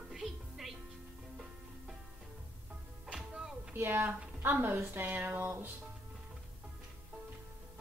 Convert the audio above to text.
Pete's sake! No. Yeah, I'm most animals.